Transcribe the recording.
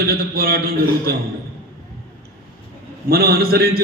పోరాటం జరుగుతూ ఉంది. మనం అనుసరించి.